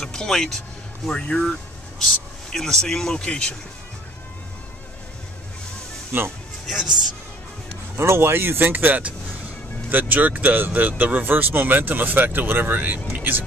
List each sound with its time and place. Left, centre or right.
0.0 s speech: centre
2.0 s speech: centre
6.1 s speech: right
6.7 s speech: centre
8.0 s speech: right